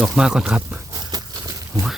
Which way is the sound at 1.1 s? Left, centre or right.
Centre.